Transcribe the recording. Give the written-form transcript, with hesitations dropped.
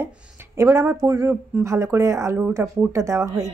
এবার আমার পুর ভালো করে আলুটা পুরটা দেওয়া হয়ে।